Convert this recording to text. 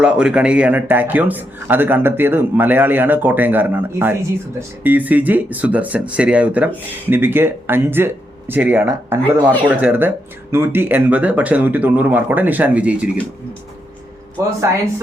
ഒരു കണികയാണ് ടാക്കിയോൺസ്. അത് കണ്ടെത്തിയത് മലയാളിയാണ്, കോട്ടയംകാരനാണ്. ECG Sudarshan. ECG Sudarshan ശരിയായ ഉത്തരം. നിബിക്ക് 5 ശരിയാണ്. 50 മാർക്കോടെ ചേർത്ത് 180. പക്ഷേ 190 മാർക്കോടെ നിഷാൻ വിജയിച്ചിരിക്കുന്നു. അപ്പോൾ സയൻസ്.